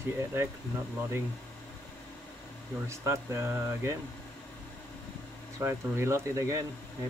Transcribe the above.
G8X not loading. You restart the game, try to reload it again.